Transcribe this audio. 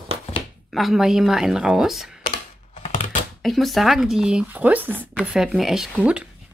Machen wir hier mal einen raus. Ich muss sagen, die Größe gefällt mir echt gut.